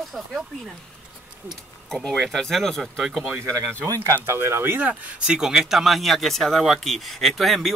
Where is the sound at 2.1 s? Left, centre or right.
Centre.